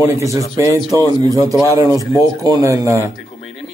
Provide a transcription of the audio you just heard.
Che si è spento, bisogna trovare uno sbocco nel.